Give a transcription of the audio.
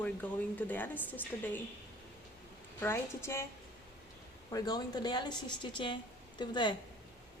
We're going to dialysis today. Right, Chiche? We're going to dialysis, Chiche. 对不对？